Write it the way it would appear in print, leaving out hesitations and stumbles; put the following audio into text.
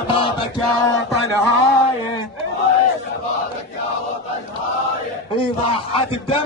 شبابك يا وطن هاي، شبابك يا وطن هاي، ضحت بدم.